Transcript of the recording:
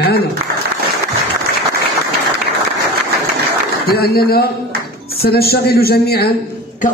معنا، لأننا سنشتغل جميعا.